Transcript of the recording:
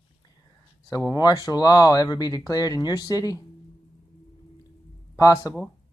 So will martial law ever be declared in your city? Possible.